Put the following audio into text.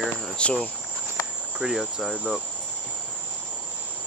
It's so pretty outside, look.